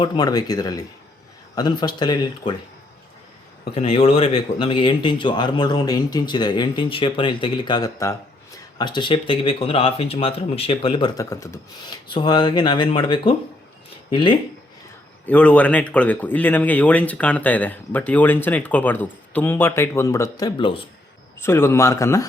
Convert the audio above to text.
Note ಮಾಡಬೇಕು ಇದರಲ್ಲಿ. ಅದನ್ನು ಫಸ್ಟ್ ತಲೆಯಲ್ಲಿ ಇಟ್ಕೊಳ್ಳಿ, ಓಕೆನಾ? 7.5 ಬೇಕು ನಮಗೆ. 8 ಇಂಚು armhole round 8 inch ಇದೆ. 8 ಇಂಚ್ ಶೇಪನ್ನು ಇಲ್ಲಿ ತೆಗಿಲಿಕ್ಕಾಗತ್ತಾ? ಅಷ್ಟು ಶೇಪ್ ತೆಗಿಬೇಕು ಅಂದರೆ ಹಾಫ್ ಇಂಚ್ ಮಾತ್ರ ನಮಗೆ ಶೇಪಲ್ಲಿ ಬರ್ತಕ್ಕಂಥದ್ದು. ಸೊ ಹಾಗಾಗಿ ನಾವೇನು ಮಾಡಬೇಕು? ಇಲ್ಲಿ 7.5ನೇ ಇಟ್ಕೊಳ್ಬೇಕು. ಇಲ್ಲಿ ನಮಗೆ 7 ಇಂಚ್ ಕಾಣ್ತಾ ಇದೆ, ಬಟ್ 7 ಇಂಚನ್ನ ಇಟ್ಕೊಳ್ಬಾರ್ದು, ತುಂಬ ಟೈಟ್ ಬಂದ್ಬಿಡುತ್ತೆ ಬ್ಲೌಸ್. ಸೊ ಇಲ್ಲಿಗೊಂದು ಮಾರ್ಕನ್ನು.